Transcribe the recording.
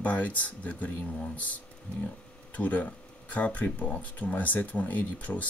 Bytes, the green ones here, to the Capri board, to my Z180 Pro.